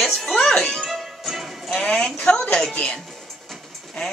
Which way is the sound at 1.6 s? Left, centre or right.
Centre.